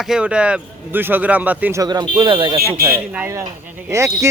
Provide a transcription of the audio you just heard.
ওটা 200 গ্রাম বা 300 গ্রাম কমে যায় শুকায়। এক।